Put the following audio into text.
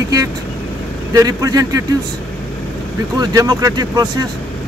The representatives, because democratic process.